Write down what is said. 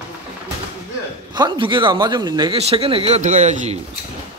한두 개가 안 맞으면 네 개, 세 개, 네 개가 들어가야지.